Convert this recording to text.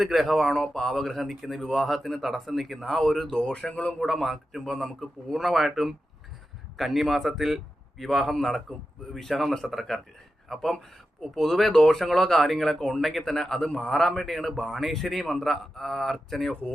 ഗ്രഹമാണോ പാവഗ്രഹം നിൽക്കുന്ന, വിവാഹത്തിന് തടസ്സം നിൽക്കുന്ന ആ ഒരു ദോഷങ്ങളും കൂടെ മാറ്റുമ്പോൾ നമുക്ക് പൂർണ്ണമായിട്ടും കന്നിമാസത്തിൽ വിവാഹം നടക്കും വിശാഖം നക്ഷത്രക്കാർക്ക്. അപ്പം പൊതുവെ ദോഷങ്ങളോ കാര്യങ്ങളൊക്കെ ഉണ്ടെങ്കിൽ തന്നെ അത് മാറാൻ വേണ്ടിയാണ് ബാണേശ്വരി മന്ത്ര അർച്ചനയോ.